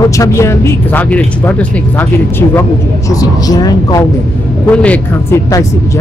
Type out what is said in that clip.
ချန်ပီယံလိကစားခဲ့တဲ့ Juventus နဲ့ကစားခဲ့တဲ့ခြေစွမ်းကိုကြည့်ချယ်ဆီအရမ်းကောင်းတယ်။ကွင်းလယ်ခံစစ်တိုက်စစ်အရ